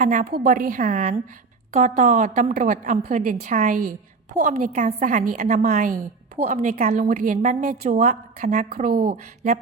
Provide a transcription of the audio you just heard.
คณะผู้บริหาร กต.ตำรวจอำเภอเด่นชัย ผู้อำนวยการสถานีอนามัย ผู้อำนวยการโรงเรียนบ้านแม่จั๊วะ คณะครู และ